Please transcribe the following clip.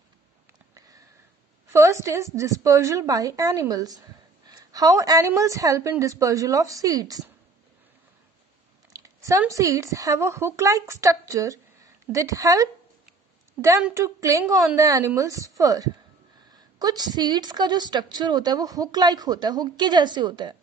First is dispersal by animals. How animals help in dispersal of seeds. Some seeds have a hook-like structure that help them to cling on the animal's fur. कुछ seeds का जो structure होता है वो hook like होता है, hook के जैसे होता है।